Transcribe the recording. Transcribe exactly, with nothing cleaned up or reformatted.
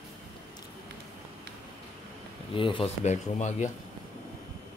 ये first bedroom आ गया।